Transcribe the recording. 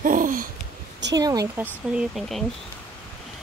Tina Lindquist, what are you thinking?